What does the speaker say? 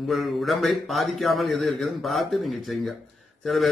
உங்கள் உடம்பை பாதிக்காமல் எது இருக்குதுன்னு பார்த்து நீங்க செய்யுங்க. சில பேர்.